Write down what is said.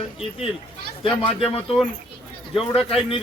येतील त्या माध्यमातून जेवढं काही निधी.